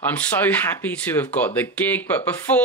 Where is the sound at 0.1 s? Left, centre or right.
Centre.